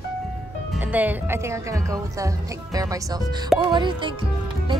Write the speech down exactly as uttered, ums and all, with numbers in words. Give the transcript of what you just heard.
And then I think I'm gonna go with the pink bear myself. Or what do you think? Maybe.